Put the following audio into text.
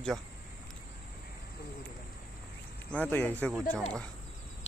जा, मैं तो यहीं से घुस जाऊंगा।